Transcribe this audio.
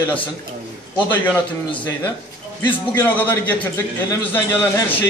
Eylesin. O da yönetimimizdeydi. Biz bugüne kadar getirdik. Elimizden gelen her şeyi.